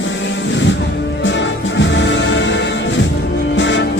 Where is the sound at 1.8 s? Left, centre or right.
Left.